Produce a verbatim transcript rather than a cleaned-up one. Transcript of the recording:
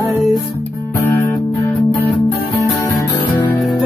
Eyes.